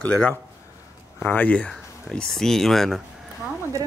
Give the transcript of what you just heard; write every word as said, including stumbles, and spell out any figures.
Que legal. Ai, aí sim, mano. Calma, grande.